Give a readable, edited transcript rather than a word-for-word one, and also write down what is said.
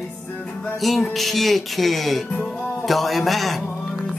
این کیه که دائما.